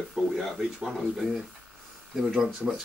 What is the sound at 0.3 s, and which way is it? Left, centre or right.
Speech, centre.